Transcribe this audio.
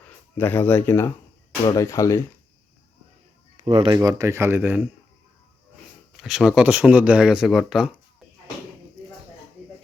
দেখা যায় কিনা, পুরোটাই খালি, পুরোটাই ঘরটাই খালি। দেন একসময় কত সুন্দর দেখা গেছে ঘরটা।